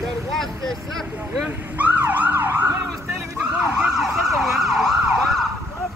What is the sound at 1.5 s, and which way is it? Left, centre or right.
Speech, right.